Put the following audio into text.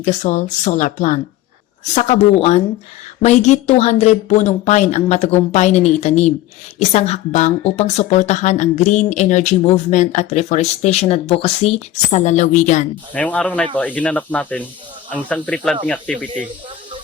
Gasol Solar Plant. Sa kabuuan, mahigit 200 punong pine ang matagumpay na naitanim, isang hakbang upang suportahan ang green energy movement at reforestation advocacy sa lalawigan. Ngayong araw na ito, ay ginanap natin ang isang tree planting activity.